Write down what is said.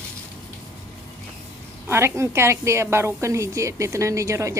Arek engke arek dibarukeun hiji diteundeun di jero.